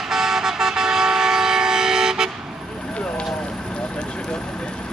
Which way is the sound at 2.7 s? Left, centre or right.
Centre.